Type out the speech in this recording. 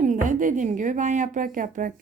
Şimdi dediğim gibi ben yaprak yaprak